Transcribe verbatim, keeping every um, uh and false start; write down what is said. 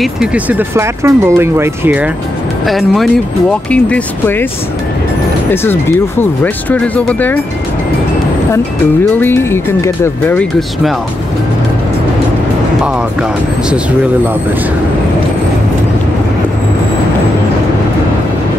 You can see the Flatiron building right here, and when you walk in this place, this is beautiful restaurant is over there, and really you can get the very good smell. Oh god, I just really love it.